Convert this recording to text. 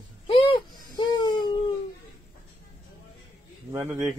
मैंने देख।